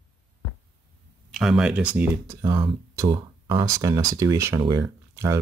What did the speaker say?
I might just need it to ask in a situation where I'll